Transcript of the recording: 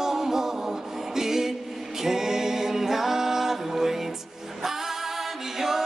More. It cannot wait. I'm yours.